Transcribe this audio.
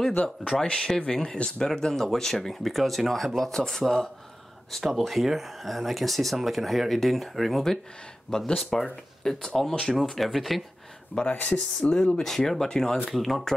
The dry shaving is better than the wet shaving because, you know, I have lots of stubble here and I can see some like in here it didn't remove it, but this part it's almost removed everything. But I see a little bit here, but you know, I will not try.